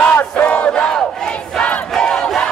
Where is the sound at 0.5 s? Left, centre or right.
Left.